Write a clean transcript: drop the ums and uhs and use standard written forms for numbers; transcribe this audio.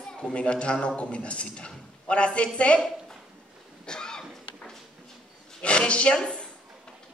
15:16. What does it say? Ephesians.